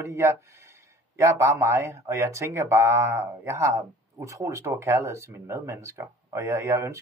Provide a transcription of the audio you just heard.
Fordi jeg er bare mig, og jeg tænker bare, jeg har utrolig stor kærlighed til mine medmennesker, og jeg ønsker.